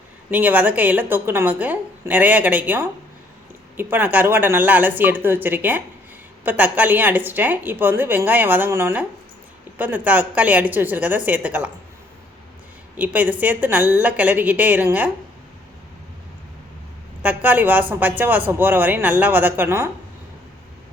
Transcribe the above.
நீங்கள் வதக்கையில் தொக்கு நமக்கு நிறையா கிடைக்கும். இப்போ நான் கருவாடை நல்லா அலசி எடுத்து வச்சுருக்கேன். இப்போ தக்காளியும் அடிச்சிட்டேன். இப்போ வந்து வெங்காயம் வதங்கினோன்னே இப்போ இந்த தக்காளி அடித்து வச்சுருக்கதை சேர்த்துக்கலாம். இப்போ இதை சேர்த்து நல்லா கிளறிக்கிட்டே இருங்க. தக்காளி வாசம் பச்சை வாசம் போகிற வரையும் நல்லா வதக்கணும்.